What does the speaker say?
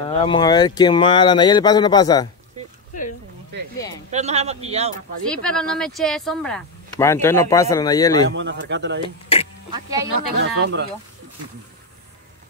Vamos a ver quién más. ¿La Nayeli pasa o no pasa? Sí. Bien. Pero no se ha maquillado. Sí, pero no me eché sombra. Va, entonces no pasa la Nayeli. Vamos, acércatela ahí. Aquí hay una sombra.